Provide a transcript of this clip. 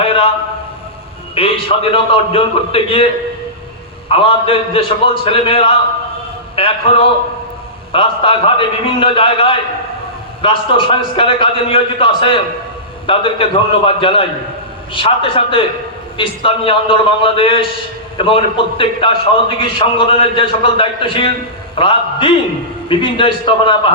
ভাইয়েরা, এই স্বাধীনতা অর্জন করতে গিয়ে আমাদের যে সকল ছেলেমেয়েরা এখনো রাস্তাঘাটে বিভিন্ন জায়গায় রাষ্ট্র সংস্কারের কাজে নিয়োজিত আছে, তাদেরকে ধন্যবাদ জানাই। সাথে সাথে ইসলামী আন্দোলন বাংলাদেশ এবং প্রত্যেকটা সহযোগী সংগঠনের যে সকল দায়িত্বশীল রাত দিন বিভিন্ন স্থাপনা।